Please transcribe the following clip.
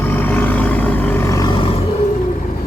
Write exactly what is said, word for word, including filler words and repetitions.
(no speech)